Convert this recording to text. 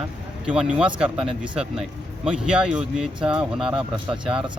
किंवा निवास करताना दिसत नाही. मग ह्या योजनेचा होणारा भ्रष्टाचार.